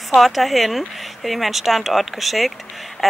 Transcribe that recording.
Sofort dahin. Ich habe ihm meinen Standort geschickt.